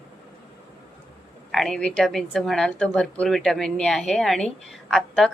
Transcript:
आणि विटामिनचं म्हणाल तर भरपूर विटामिननी आहे. आणि आत्ता.